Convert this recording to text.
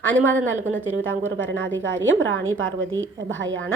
അനുവാദം നൽകുന്ന തിരുവിതാംകൂർ ഭരണാധികാരിയും റാണി പാർവതി ഭായിയാണ്.